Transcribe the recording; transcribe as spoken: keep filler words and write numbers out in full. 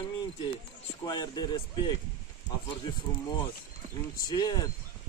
Minte și cu aer de respect, a vorbit frumos, încet.